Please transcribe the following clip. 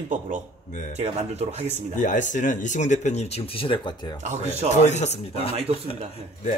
법으로 제가 만들도록 하겠습니다. 이 아이스는 이승훈 대표님 지금 드셔야 될 것 같아요. 아, 그렇죠. 더 드셨습니다. 오늘 많이 덥습니다. 네.